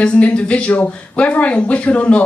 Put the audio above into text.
As an individual, whether I am wicked or not.